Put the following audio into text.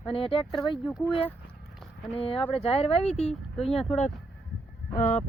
અને ટ્રેક્ટર વહી ગયું કુએ અને આપણે જાહેર વાવી હતી તો અહીંયા થોડાક.